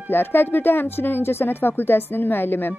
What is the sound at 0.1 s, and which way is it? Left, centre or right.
A woman's voice, left.